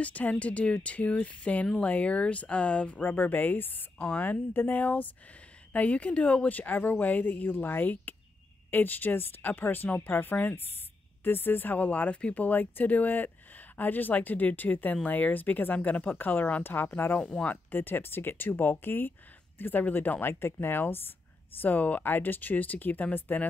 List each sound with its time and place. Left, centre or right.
0.0 s a woman's voice: left
17.2 s speech: left
17.6 s speech: left
21.5 s a woman's voice: left